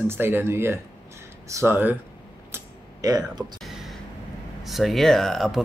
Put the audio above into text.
And stay there New Year. So yeah, I booked.